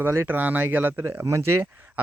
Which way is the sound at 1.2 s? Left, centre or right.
Right.